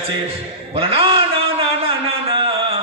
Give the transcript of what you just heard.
বলে না না না না না না।